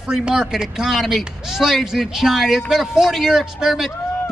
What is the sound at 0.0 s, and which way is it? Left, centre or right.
A man's voice, centre.